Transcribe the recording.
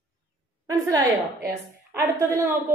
മനസ്സിലായോ? യെസ്. അടുത്തതിൽ നോക്കൂ.